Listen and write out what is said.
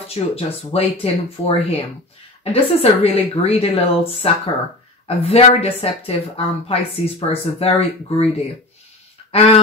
Truth just waiting for him. And this is a really greedy little sucker. A very deceptive Pisces person, very greedy.